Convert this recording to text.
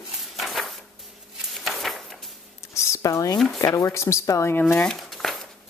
Spelling, got to work some spelling in there.